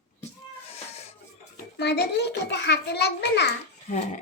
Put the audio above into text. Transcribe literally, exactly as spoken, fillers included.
Motherly এটা হাতে লাগবে না? হ্যাঁ।